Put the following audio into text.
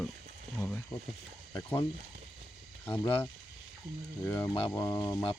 হবে। এখন আমরা মাপ।